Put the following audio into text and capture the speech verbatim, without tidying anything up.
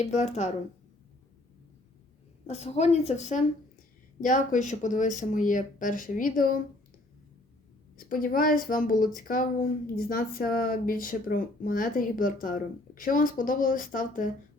Гібралтару. На сьогодні це все. Дякую, що подивилися моє перше відео. Сподіваюсь, вам було цікаво дізнатися більше про монети Гібралтару. Якщо вам сподобалось, ставте.